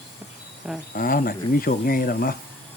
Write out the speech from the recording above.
ค่ะ อ้าวน่าจะมีโชคง่ายดอกเนาะ